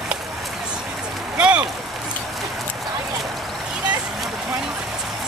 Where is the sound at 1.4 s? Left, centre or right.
Centre.